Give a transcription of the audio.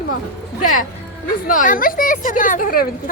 Де? Не знаю. А можна я сама? 400 гривень.